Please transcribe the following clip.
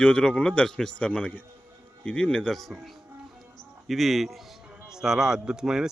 జ్యోతి రూపంలో దర్శనమిస్తారు మనకి. ఇది నిదర్శనం. ఇది చాలా అద్భుతమైన.